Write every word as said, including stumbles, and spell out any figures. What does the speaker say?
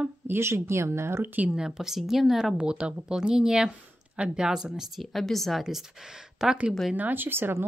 Ежедневная, рутинная, повседневная работа, выполнение обязанностей, обязательств, так либо иначе все равно.